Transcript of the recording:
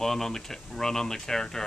Run on the character.